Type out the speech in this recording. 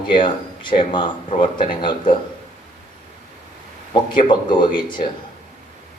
ക്ഷേമ പ്രവർത്തനങ്ങൾക്ക് മുഖ്യ പങ്ക് വഹിച്ച്.